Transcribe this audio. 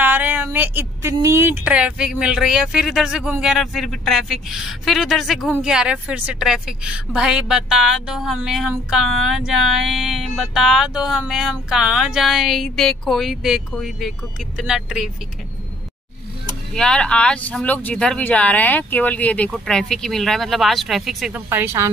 आ रहे हैं, हमें इतनी ट्रैफिक मिल रही है, फिर इधर से घूम के आ रहे हैं फिर भी ट्रैफिक, फिर उधर से घूम के आ रहे हैं फिर से ट्रैफिक। भाई बता दो हमें हम कहाँ जाएं, बता दो हमें हम कहाँ जाएं। ये देखो, ये देखो, ये देखो कितना ट्रैफिक है यार। आज हम लोग जिधर भी जा रहे हैं केवल ये देखो ट्रैफिक ही मिल रहा है। मतलब आज ट्रैफिक से एकदम परेशान।